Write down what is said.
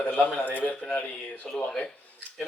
எல்லாமே நிறைய பேர் பின்னாடி சொல்லுவாங்க.